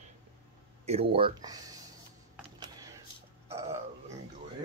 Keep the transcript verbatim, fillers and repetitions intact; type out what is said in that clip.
It'll work. Uh, let me go ahead.